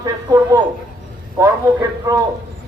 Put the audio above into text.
শেষ করব। কর্মক্ষেত্র।